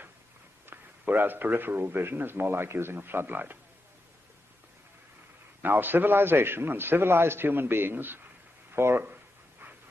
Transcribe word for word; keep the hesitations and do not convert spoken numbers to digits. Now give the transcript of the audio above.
Whereas peripheral vision is more like using a floodlight. Now, civilization and civilized human beings for